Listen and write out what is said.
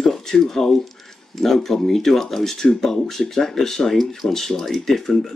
You've got two hole, no problem. You do up those two bolts exactly the same. This one's slightly different, but